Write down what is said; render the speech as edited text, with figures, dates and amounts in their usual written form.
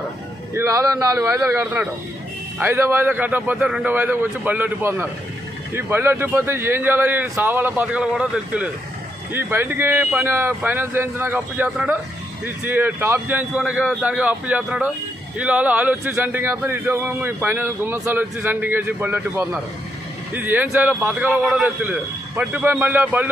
ఈ లాలో 4 వాయిదాలు కడుతున్నాడు. ఐదో వాయిదా కట్టకపోతే రెండో వాయిదా వచ్చి బళ్ళు అట్టిపోతున్నారు. ఈ బళ్ళు అట్టిపోతే ఏం చేయాలో ఈ సావాల బతకాలో కూడా తెలుస్తలేదు. ఈ బయటికి ఫైనాన్స్ చేయించడానికి అప్పు చేస్తున్నాడు, ఈ టాప్ చేయించుకోవడానికి దానికి అప్పు చేస్తున్నాడు. ఈ లాలో వాళ్ళు వచ్చి సెంటింగ్ చేస్తున్నారు, ఇటు ఈ ఫైనాన్స్ గుమ్మస్తాలు వచ్చి సెంటింగ్ వేసి బళ్ళు అట్టిపోతున్నారు. ఇది ఏం చేయాలో బతకాలో కూడా తెలుస్తలేదు. పట్టిపోయి మళ్ళీ ఆ బళ్ళు.